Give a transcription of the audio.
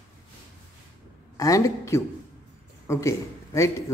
and Q. Okay, right?